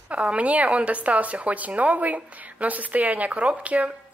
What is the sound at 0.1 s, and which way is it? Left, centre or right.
Speech, right.